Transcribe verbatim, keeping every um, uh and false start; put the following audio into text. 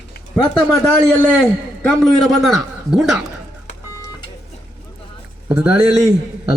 ಪ್ರಥಮ ದಾಳಿಯಲ್ಲೇ ಕಂಬ್ಲುವಿನ ಬಂಧನ ಗುಂಡ. ಮತ್ತು ದಾಳಿಯಲ್ಲಿ.